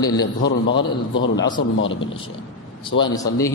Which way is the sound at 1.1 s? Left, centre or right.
Left.